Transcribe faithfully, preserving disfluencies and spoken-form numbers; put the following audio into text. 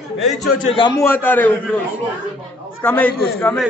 მეიჩოჩე გამოატარე უფრო. სკამეიკო, სკამეიკო.